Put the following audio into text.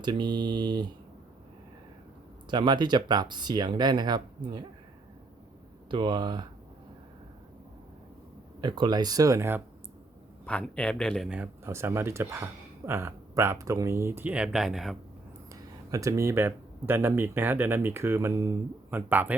จะมี สามารถที่จะปรับเสียงได้นะครับเนี่ย ตัว Equalizer นะครับ ผ่านแอปได้เลยนะครับ เราสามารถที่จะ ปรับตรงนี้ที่แอปได้นะครับ มันจะมีแบบ Dynamic นะฮะ Dynamic คือมันปรับให้